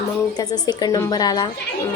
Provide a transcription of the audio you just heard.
मग त्याचा second number आला.